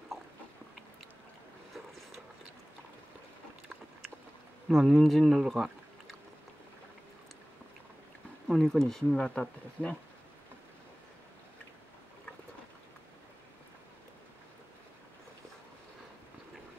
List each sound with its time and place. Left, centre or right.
4.6 s speech: centre
8.5 s speech: centre
9.8 s speech: right